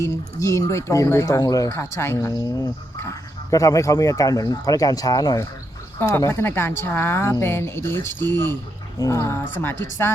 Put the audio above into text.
ยีนโดยตรง ยีนโดยตรงเลย ค่ะใช่ค่ะ อืม ค่ะ ก็ทำให้เขามีอาการเหมือนพัฒนาการช้าหน่อย ก็ ใช่ไหม พัฒนาการช้าเป็น ADHD อืม สมาธิสั้น